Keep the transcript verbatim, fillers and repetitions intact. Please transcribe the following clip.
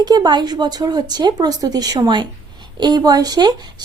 থেকে বাইশ বছর হচ্ছে প্রস্তুতির সময়। এই বয়সে।